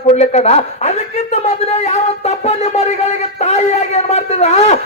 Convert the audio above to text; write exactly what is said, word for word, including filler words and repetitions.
ಕೊಡ್ಲಿಕ್ಕದ. ಅದಕ್ಕಿಂತ ಮೊದಲೇ ಯಾವ ತಪ್ಪಲ್ಲಿ ಮರಿಗಳಿಗೆ ತಾಯಿಯಾಗಿ ಏನ್ ಮಾಡ್ತಿದ?